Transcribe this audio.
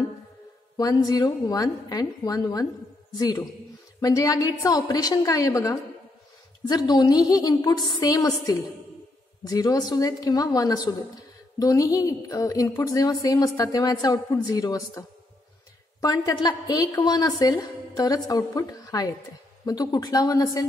1 0 1 and 1 1 0. म्हणजे या गेटचं operation काय आहे बघा. जर दोन्हीही इनपुट सेम असतील, झिरो असू देत किंवा वन असू देत, दोन्हीही इनपुट जेव्हा सेम असतात तेव्हा याचं आउटपुट झिरो असतं. पण त्यातला एक वन असेल तरच आउटपुट हाय येते. मग तो कुठला वन असेल?